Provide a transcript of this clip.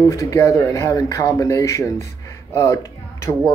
Move together and having combinations to work.